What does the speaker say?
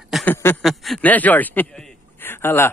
Né, Jorge? Olha lá.